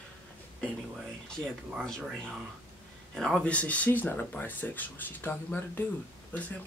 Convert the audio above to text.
Anyway, she had the lingerie on. And obviously she's not a bisexual. She's talking about a dude. Let's see.